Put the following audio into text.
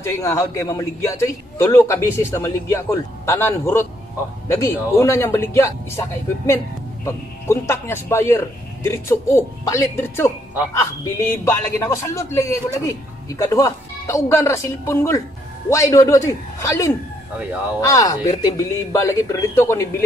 Choy nga hawd kay mamaligya, choy. Tulo ka bisis na maligya kol. Tanan hurot. Oh, lagi una niyang baligya, isa ka equipment. Pag kontak niya sa buyer, diretso oh, palit diretso. Ah, biliba lagi nako, salot lagi ko lagi. Ikaduha, taugan ra cellphone gol. Why duha-duha, choy? Halin. Ay, awa. Ah, berti biliba lagi pero dito ko ni bili.